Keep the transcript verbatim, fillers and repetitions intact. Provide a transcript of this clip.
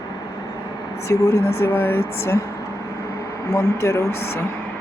Ці гори називаються Монте-Россо.